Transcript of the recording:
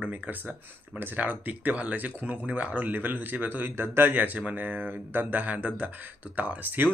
মেকার্সরা, মানে সেটা আরও দেখতে ভালো লাগছে, খুনোখুনি আরও লেভেল হয়েছে। এবার তো ওই দাদ্দা যে আছে, মানে দাদ্দা, হ্যাঁ দাদ্দা, তো সেও।